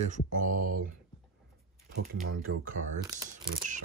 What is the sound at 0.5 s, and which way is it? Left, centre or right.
Speech, right.